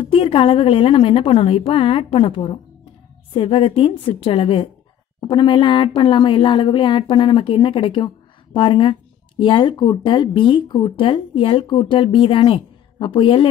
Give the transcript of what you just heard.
சுற்றி இருக்க அளவுகளை எல்லாம் நம்ம என்ன பண்ணணும், இப்போ ஆட் பண்ண போகிறோம். செவ்வகத்தின் சுற்றளவு. அப்போ நம்ம எல்லாம் ஆட் பண்ணலாமா? எல்லா அளவுகளையும் ஆட் பண்ணால் நமக்கு என்ன கிடைக்கும் பாருங்கள். எல் கூட்டல் பி கூட்டல் எல் கூட்டல் பி தானே. அப்போது எல்.